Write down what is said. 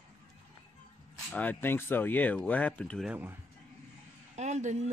I think so, yeah. What happened to that one? On the